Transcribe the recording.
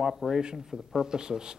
Cooperation for the purpose of